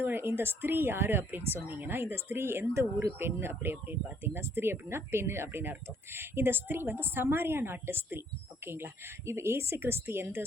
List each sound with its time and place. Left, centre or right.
0.0 s a woman's voice: right